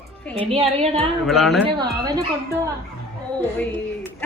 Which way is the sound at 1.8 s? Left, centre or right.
Centre.